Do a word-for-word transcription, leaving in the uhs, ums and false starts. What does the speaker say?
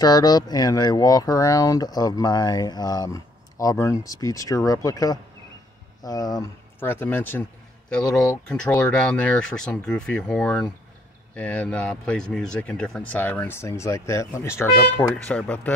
Startup and a walk around of my um, Auburn Speedster replica. Um, forgot to mention that little controller down there is for some goofy horn and uh, plays music and different sirens, things like that. Let me start up for you. Sorry about that.